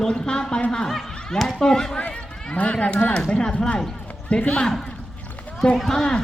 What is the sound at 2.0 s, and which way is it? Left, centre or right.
Speech, left.